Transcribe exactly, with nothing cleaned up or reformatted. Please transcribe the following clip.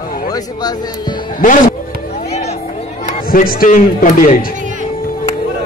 Bonus. Sixteen twenty eight.